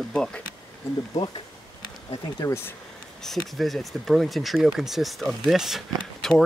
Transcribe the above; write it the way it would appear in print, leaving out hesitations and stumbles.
The book. In the book, I think there was 6 visits. The Burlington Trio consists of this, Tori.